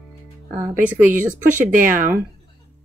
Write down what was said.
Basically, you just push it down.